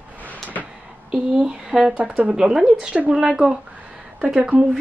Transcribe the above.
I tak to wygląda. Nic szczególnego, tak jak mówię.